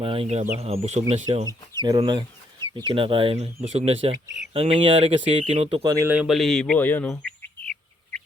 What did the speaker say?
Kumain ka ba? Ah, busog na siya oh. Meron na, may kinakain. Busog na siya. Ang nangyari kasi, tinutukan nila yung balahibo. Ayan oh.